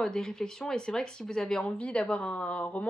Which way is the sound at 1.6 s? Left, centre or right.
Left.